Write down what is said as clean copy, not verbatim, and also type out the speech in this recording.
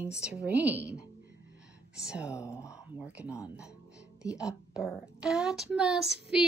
To rain. So I'm working on the upper atmosphere.